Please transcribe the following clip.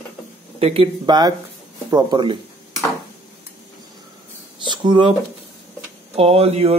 Take it back properly. Screw up all your